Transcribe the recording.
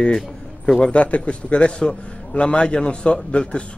Guardate questo qui, adesso la maglia non so del tessuto.